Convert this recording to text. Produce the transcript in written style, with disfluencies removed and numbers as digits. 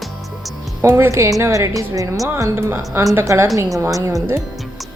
உங்களுக்கு என்ன வெரைட்டிஸ் வேணுமோ அந்த கலர் நீங்கள் வாங்கி வந்து.